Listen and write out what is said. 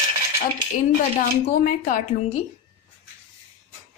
अब इन बादाम को मैं काट लूँगी।